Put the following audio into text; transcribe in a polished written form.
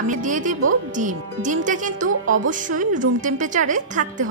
আমি দিয়ে দিব ডিম। ডিমটা কিন্তু অবশ্যই রুম টেম্পারেচারে থাকতে হবে।